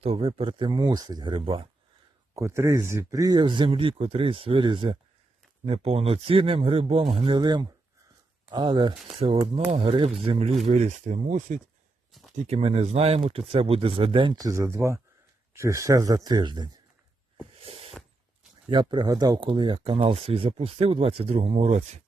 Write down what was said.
То виперти мусить гриба. Котрий зіпріє в землі, котрий вилізе неповноцінним грибом, гнилим, але все одно гриб з землі вилізти мусить. Тільки ми не знаємо, чи це буде за день, чи за два, чи ще за тиждень. Я пригадав, коли я канал свій запустив у 22-му році.